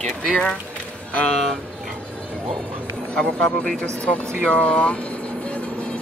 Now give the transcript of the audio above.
Get there. Whoa. I will probably just talk to y'all.